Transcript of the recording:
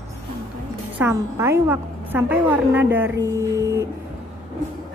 Sampai warna dari.